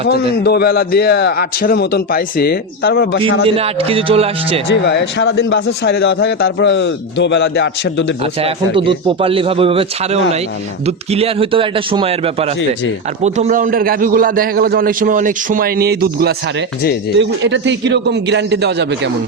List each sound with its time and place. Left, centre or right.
0.0 s a man's voice: left
3.4 s a man's voice: right
4.7 s a man's voice: left
8.2 s a man's voice: right